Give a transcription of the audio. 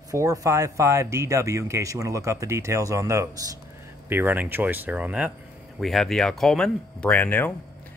455DW, in case you want to look up the details on those. Be running choice there on that. We have the Coleman, brand new.